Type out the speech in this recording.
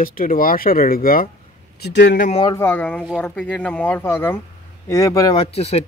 Just ഒരു washer എടുക്കുക. ചിറ്റലിന്റെ മോൾ ഭാഗം, നമുക്ക് ഉറപ്പിക്കേണ്ട മോൾ ഭാഗം ഇതേപോലെ വച്ച് സെറ്റ്.